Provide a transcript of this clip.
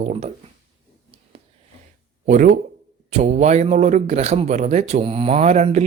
കൊണ്ട്. ഒരു ചൊവ്വ എന്നുള്ളൊരു ഗ്രഹം വെറുതെ ചുമ്മാ രണ്ടിൽ